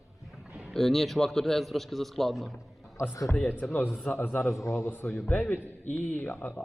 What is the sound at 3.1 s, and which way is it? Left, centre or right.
Speech, left.